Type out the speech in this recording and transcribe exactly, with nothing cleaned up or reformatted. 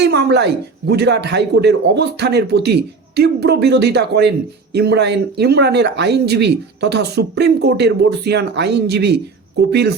এই মামলায় গুজরাট হাইকোর্টের অবস্থানের প্রতি তীব্র বিরোধিতা করেন ইমরান ইমরানের আইনজীবী তথা সুপ্রিম কোর্টের বর্ষিয়ান আইনজীবী কপিল।